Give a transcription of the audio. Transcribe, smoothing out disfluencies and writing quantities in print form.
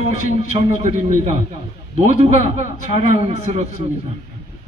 오신 전우들입니다. 모두가 자랑스럽습니다.